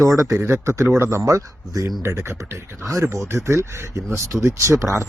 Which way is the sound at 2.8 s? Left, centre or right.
Right.